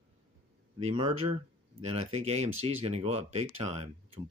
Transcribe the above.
the merger, then I think AMC is going to go up big time.